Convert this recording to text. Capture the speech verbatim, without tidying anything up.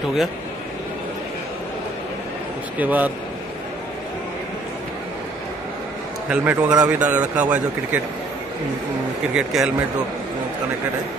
हो गया। उसके बाद हेलमेट वगैरह भी रखा हुआ है, जो क्रिकेट क्रिकेट के हेलमेट जो कनेक्टेड है।